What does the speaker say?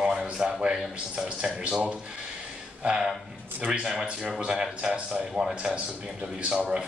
It was that way ever since I was 10 years old. The reason I went to Europe was I had a test. I won a test with BMW Sauber.